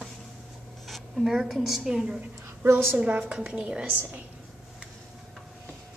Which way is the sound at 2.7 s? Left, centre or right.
Right.